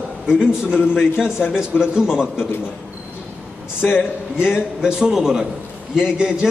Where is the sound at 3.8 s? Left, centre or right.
Left.